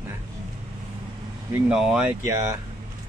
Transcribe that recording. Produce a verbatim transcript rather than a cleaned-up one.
นะ วิ่งน้อยเกียร์